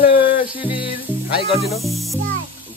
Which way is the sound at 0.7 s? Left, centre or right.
Centre.